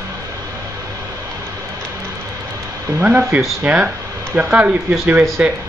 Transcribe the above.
Di mana fuse-nya? Ya kali fuse di WC.